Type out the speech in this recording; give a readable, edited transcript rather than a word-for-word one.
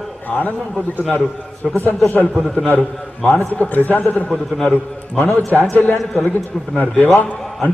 ఆనందం పొందుతున్నారు, సుఖ సంతోషాలు పొందుతున్నారు, మానసిక ప్రశాంతతను పొందుతున్నారు, మనో చాంచల్యాన్ని తొలగించుకుంటున్నారు. దేవా.